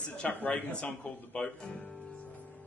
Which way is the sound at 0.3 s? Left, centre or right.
Left.